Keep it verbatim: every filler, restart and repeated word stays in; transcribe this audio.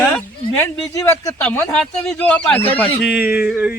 Main બીજી વાત કે તમને હાચવી જોવા અને પાછળથી. પછી.